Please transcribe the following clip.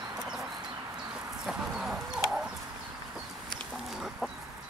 (no speech)